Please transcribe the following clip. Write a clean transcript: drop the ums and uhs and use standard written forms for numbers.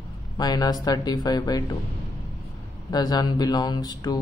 Minus 35 by 2 doesn't belongs to.